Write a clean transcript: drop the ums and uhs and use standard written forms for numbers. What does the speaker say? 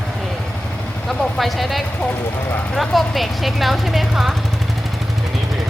โอเค ระบบไฟใช้ได้ครบ ดูข้างหลัง ระบบเบรกเช็คแล้วใช่ไหมคะ อันนี้เบรก